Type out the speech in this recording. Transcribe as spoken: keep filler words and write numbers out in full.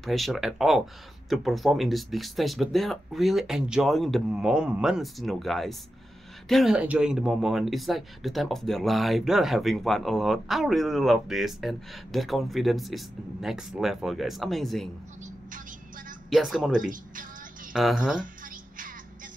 Pressure at all to perform in this big stage, but they're really enjoying the moments, you know, guys. They're really enjoying the moment. It's like the time of their life. They're having fun a lot. I really love this, and their confidence is next level, guys. Amazing. Yes, come on, baby. Uh-huh.